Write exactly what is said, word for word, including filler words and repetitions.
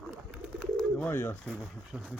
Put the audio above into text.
Немає ястреба, щоб щас не.